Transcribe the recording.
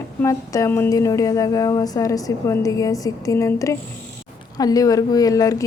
ಮತ್ತು ಮುಂದಿನ ವಿಡಿಯೋದಾಗ ಹೊಸ ರೆಸಿಪಿ ಒಂದಿಗೆ ಸಿಗ್ತೀನಂತ್ರಿ. ಅಲ್ಲಿವರೆಗೂ ಎಲ್ಲರಿಗೆ.